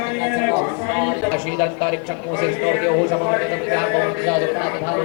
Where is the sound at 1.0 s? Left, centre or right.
Right.